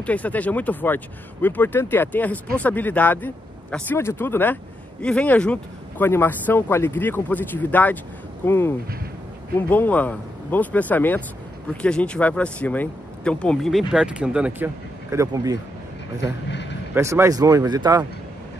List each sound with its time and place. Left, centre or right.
0.0 s speech: centre
16.4 s a man's voice: left
16.9 s speech: centre